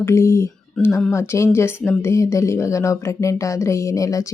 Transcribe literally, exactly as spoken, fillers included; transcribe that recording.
ಆಗಲಿ, ನಮ್ಮ ಚೇಂಜಸ್ ನಮ್ಮ ದೇಹದಲ್ಲಿ ಇವಾಗ ನಾವು ಪ್ರೆಗ್ನೆಂಟ್ ಆದರೆ ಏನೆಲ್ಲ.